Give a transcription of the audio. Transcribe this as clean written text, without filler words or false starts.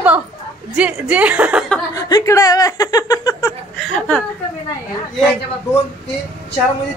भाऊ, जे जे इकडे आहे. 1, 2, 3, 4 मध्ये.